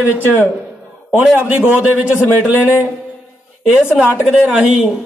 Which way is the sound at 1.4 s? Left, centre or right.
Centre.